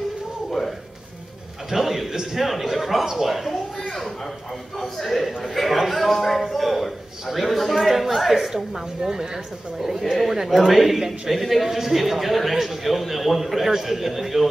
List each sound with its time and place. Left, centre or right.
0.5 s music: centre
1.7 s a sound: centre
2.3 s a man's voice: centre
4.9 s a man's voice: centre